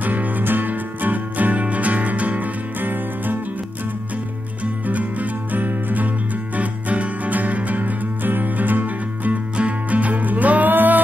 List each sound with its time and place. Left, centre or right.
0.0 s music: right
4.8 s music: right